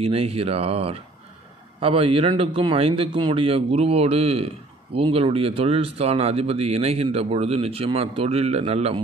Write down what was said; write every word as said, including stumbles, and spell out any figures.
இணைகிறார். அப்போ இரண்டுக்கும் ஐந்துக்கும் உடைய குருவோடு உங்களுடைய தொழில் ஸ்தான அதிபதி இணைகின்ற பொழுது நிச்சயமாக தொழிலில் நல்ல.